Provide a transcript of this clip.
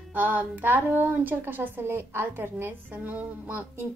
Dar încerc așa să le alternez, să nu mă